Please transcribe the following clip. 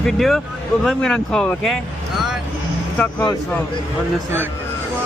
If we do, we'll blame it on Cole, okay? Alright. It's all Cole's fault on this one.